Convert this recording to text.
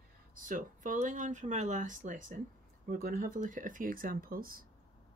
So, following on from our last lesson, we're going to have a look at a few examples.